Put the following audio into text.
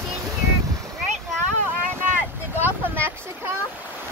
Here. Right now, I'm at the Gulf of Mexico.